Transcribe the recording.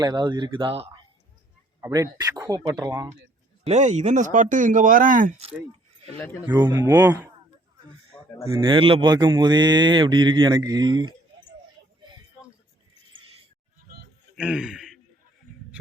ஏதாவது இருக்குதா? அப்படியே டிக்கோ பட்டலாம். இல்லை, இது என்ன ஸ்பாட்டு? இங்கே வாரேன். ஐயோமோ, இது நேரில் பார்க்கும் போதே அப்படி இருக்கு எனக்கு.